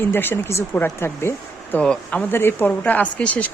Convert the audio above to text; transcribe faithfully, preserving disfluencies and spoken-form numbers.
ইন্ডাকশনে কিছু প্রোডাক্ট থাকবে। তো আমাদের এই পর্বটা আজকে শেষ।